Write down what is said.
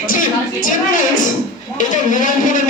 Chip means এটা mobile ফোনের।